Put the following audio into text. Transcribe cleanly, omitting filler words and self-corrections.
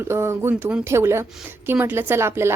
गुंतवून ठेवलं की म्हटलं चला आपल्याला.